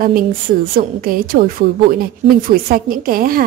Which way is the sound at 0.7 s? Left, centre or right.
Right.